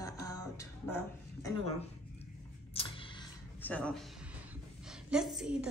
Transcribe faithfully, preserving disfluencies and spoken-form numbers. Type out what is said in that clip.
Out, but anyway, so let's see the.